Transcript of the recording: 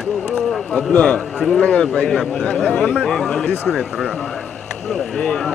చిన్నగా పైకి లేపుతారు, తీసుకునే త్వరగా.